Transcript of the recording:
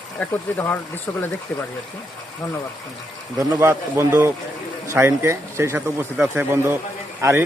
একত্রিত হওয়ার দৃশ্যগুলো দেখতে পারি আর কি। ধন্যবাদ। ধন্যবাদ বন্ধু শাহিনকে। সেই সাথে উপস্থিত আছে বন্ধু আরিফ।